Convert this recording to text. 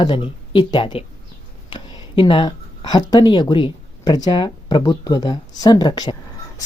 ಸಾಧನೆ ಇತ್ಯಾದಿ. ಇನ್ನು 10ನೆಯ ಗುರಿ ಪ್ರಜಾಪ್ರಭುತ್ವದ ಸಂರಕ್ಷಣೆ.